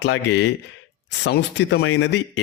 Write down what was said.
అట్లాగే సంస్థితమైనది.